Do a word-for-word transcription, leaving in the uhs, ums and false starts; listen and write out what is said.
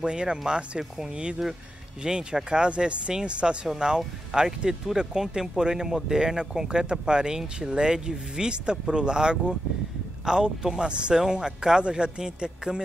Banheira master com hidro. Gente, a casa é sensacional, a arquitetura contemporânea moderna, concreto aparente, L E D, vista para o lago, automação, a casa já tem até câmera.